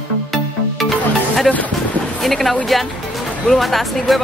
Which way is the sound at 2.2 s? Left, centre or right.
Centre.